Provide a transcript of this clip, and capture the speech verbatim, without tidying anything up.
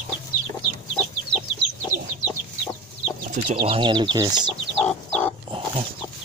Cucuk wangi lu guys.